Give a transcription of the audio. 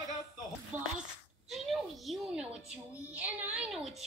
Boss, I know you know a Tooie, and I know a.